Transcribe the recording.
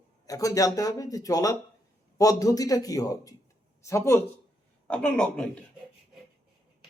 এখন জানতে হবে যে চলার পদ্ধতিটা কি হওয়া উচিত। সাপোজ আপনার লগ্ন এটা।